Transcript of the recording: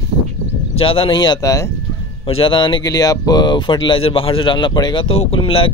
ज़्यादा नहीं आता है और ज़्यादा आने के लिए आप फर्टिलाइज़र बाहर से डालना पड़ेगा। तो कुल मिला।